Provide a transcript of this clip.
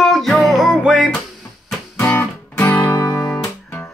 Your way.